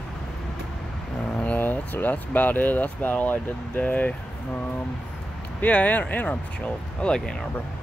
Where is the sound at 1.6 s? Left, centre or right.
Left.